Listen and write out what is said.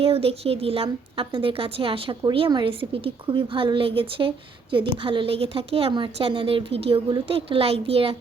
দেখিয়ে দিলাম। আপনাদের কাছে আশা করি আমার রেসিপিটি খুবই ভালো লেগেছে। যদি ভালো লেগে থাকে আমার চ্যানেলের ভিডিওগুলোতে একটা লাইক দিয়ে রাখ।